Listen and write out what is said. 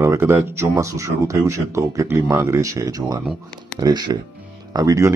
હવે કદાચ ચોમાસું શરૂ થયું છે તો કેટલી માંગ રહેશે એ જોવાનું રહેશે. આ વિડીયોની.